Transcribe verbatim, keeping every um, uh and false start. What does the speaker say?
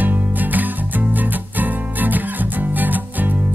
(no speech)